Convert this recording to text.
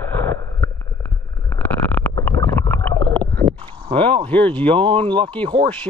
Well, here's yon lucky horseshoe.